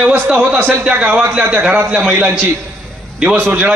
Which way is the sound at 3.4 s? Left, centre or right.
Right.